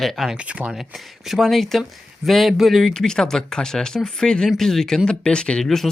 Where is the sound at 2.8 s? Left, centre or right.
Centre.